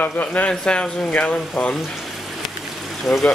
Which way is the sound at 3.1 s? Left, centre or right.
Centre.